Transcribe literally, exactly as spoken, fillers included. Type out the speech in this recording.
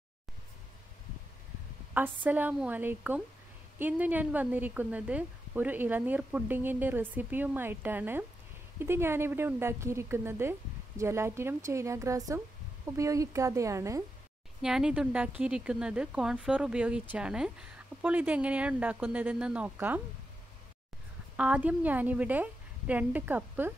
അസ്സലാമു അലൈക്കും. ഇന്നു ഞാൻ വന്നിരിക്കുന്നത് ഒരു ഇളനീർ പുഡിങ്ങിന്റെ റെസിപ്പിയുമായിട്ടാണ്. ഇത് ഞാനിവിടെ ഉണ്ടാക്കിയിരിക്കുന്നത് ജലാറ്റിനും ചൈന ഗ്രാസും ഉപയോഗിക്കാതെയാണ്. ഞാനിതുണ്ടാക്കിയിരിക്കുന്നത് കോൺഫ്ലോർ ഉപയോഗിച്ചാണ്. അപ്പോൾ ഇതെങ്ങനെയാണ് ഉണ്ടാക്കുന്നതെന്ന് നോക്കാം. ആദ്യം ഞാനിവിടെ രണ്ട് കപ്പ്